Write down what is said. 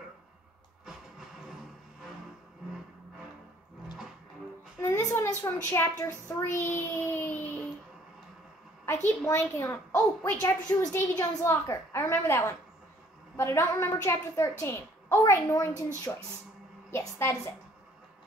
And then this one is from chapter 3. I keep blanking on... Oh, wait, chapter 2 was Davy Jones' Locker. I remember that one. But I don't remember chapter 13. Oh, right, Norrington's Choice. Yes, that is it.